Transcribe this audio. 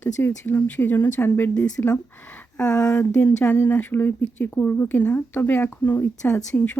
চেয়েছিলাম, সেই জন্য সানবেড দিয়েছিলাম। দেন জানেন আসলে বিক্রি করবো কিনা, তবে এখনও ইচ্ছা আছে।